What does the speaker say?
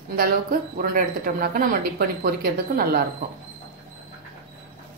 இந்த அளவுக்கு உருண்டை எடுத்துட்டோம்னாக்கா நம்ம டிப் பண்ணி பொரிக்கிறதுக்கு நல்லாயிருக்கும்.